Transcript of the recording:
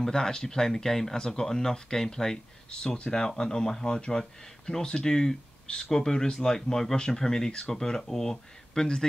Without actually playing the game, as I've got enough gameplay sorted out and on my hard drive. You can also do squad builders like my Russian Premier League squad builder or Bundesliga.